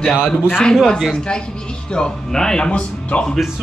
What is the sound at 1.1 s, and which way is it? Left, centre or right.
A man's voice, left.